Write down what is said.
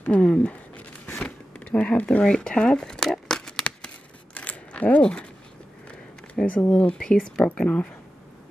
Do I have the right tab? Yep. Oh, there's a little piece broken off.